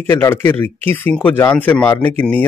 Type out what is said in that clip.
के लड़के रिक्की सिंह को जान से मारने की नीयत।